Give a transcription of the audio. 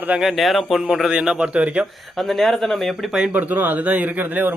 தாங்க நேரம் பொன் பண்றது என்ன பொறுத்த வரைக்கும். அந்த நேரத்தை நம்ம எப்படி பயன்படுத்துறோம் அதுதான் இருக்கிறதுலே ஒரு.